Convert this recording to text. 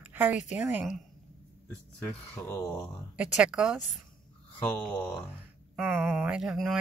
How are you feeling? It tickles. It tickles? Oh. Oh, I have no